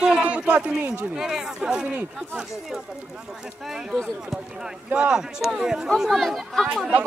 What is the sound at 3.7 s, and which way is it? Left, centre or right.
Speech, centre.